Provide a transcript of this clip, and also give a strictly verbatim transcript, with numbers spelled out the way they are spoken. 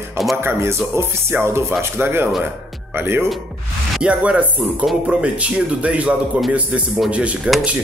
a uma camisa oficial do Vasco da Gama. Valeu? E agora sim, como prometido desde lá do começo desse Bom Dia Gigante,